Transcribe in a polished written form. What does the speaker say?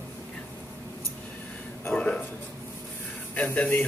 And then the